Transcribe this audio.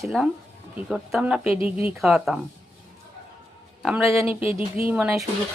ছিলাম, কী করতাম না, পেডিগ্রি খাওয়াতাম। আমরা জানি পেডিগ্রি মনে হয় শুধু।